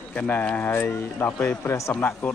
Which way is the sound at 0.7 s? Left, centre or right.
Left.